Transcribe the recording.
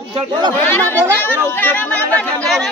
બોલો, બોલો.